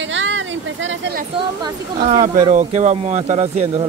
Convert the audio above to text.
Llegar, empezar a hacer la sopa, así como hacemos. Ah, pero ¿qué vamos a estar haciendo?